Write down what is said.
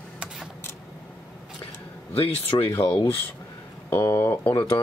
These three holes are on a